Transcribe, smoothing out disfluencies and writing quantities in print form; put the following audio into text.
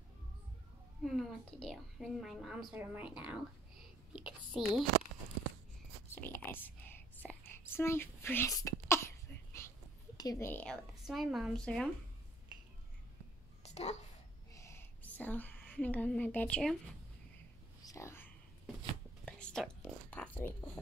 I don't know what to do. I'm in my mom's room right now. You can see. Sorry guys. So this is my first ever YouTube video. This is my mom's room stuff. So I'm gonna go in my bedroom. So start possibly.